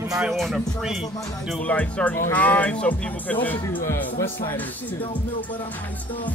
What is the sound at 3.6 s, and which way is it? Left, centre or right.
Speech, left.